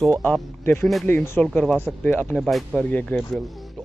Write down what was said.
तो आप definitely install करवा सकते हैं अपने बाइक पर ये ग्रैब रेल। तो।